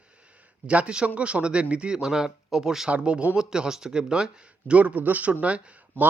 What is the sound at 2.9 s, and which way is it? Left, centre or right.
Speech, right.